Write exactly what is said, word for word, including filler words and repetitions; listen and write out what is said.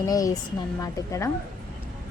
నేనే చేస్తున్నాను అనమాట ఇక్కడ.